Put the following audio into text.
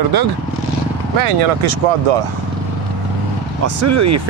Ördög, menjen a kis quaddal. A szülői.